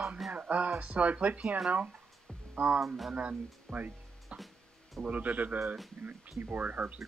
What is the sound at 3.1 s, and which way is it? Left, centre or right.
Speech, right.